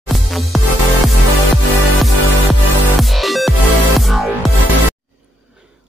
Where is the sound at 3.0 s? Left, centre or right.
Centre.